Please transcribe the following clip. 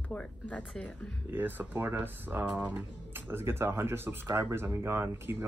Support. That's it. Yeah, support us. Let's get to 100 subscribers and we gonna keep